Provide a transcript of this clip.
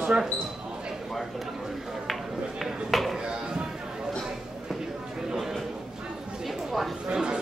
Sir.